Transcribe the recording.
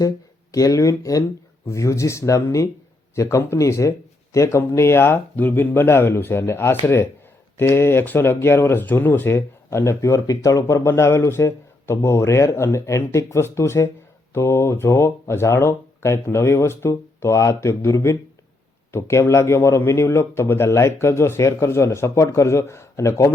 Kelvin and Hughes નામની જે company છે તે કંપનીએ આ દૂરબીન બનાવેલું છે અને આશરે તે 111 વર્ષ જૂનું છે અને પ્યોર પિત્તળ ઉપર બનાવેલું છે. તો બહુ રેર અને એન્ટિક વસ્તુ છે. તો જો જાણો કંઈક નવી વસ્તુ, તો આ તો એક દૂરબીન. તો કેમ લાગ્યો અમારો મિની વ્લોગ? તો બધા લાઇક કરજો, શેર કરજો અને સપોર્ટ કરજો અને કોમેન્ટ.